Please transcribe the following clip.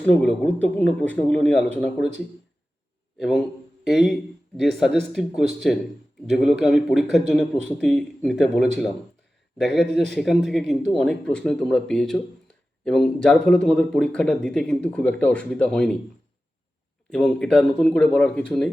প্রশ্নগুলো, গুরুত্বপূর্ণ প্রশ্নগুলো নিয়ে আলোচনা করেছি এবং এই যে সাজেস্টিভ কোয়েশ্চেন যেগুলোকে আমি পরীক্ষার জন্য প্রস্তুতি নিতে বলেছিলাম, দেখা গেছে যে সেখান থেকে কিন্তু অনেক প্রশ্নই তোমরা পেয়েছো এবং যার ফলে তোমাদের পরীক্ষাটা দিতে কিন্তু খুব একটা অসুবিধা হয়নি এবং এটা নতুন করে বলার কিছু নেই।